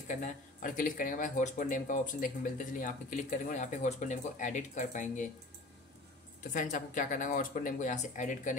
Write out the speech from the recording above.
करना है और क्लिक करने के बाद हॉटस्पॉट नेम का ऑप्शन देखने को मिलता है। चलिए यहाँ पे क्लिक करेंगे और यहाँ पे हॉटस्पॉट नेम को एडिट कर पाएंगे। तो फ्रेंड्स आपको क्या करना होगा, हॉटस्पॉट नेम को यहाँ से एडिट करने।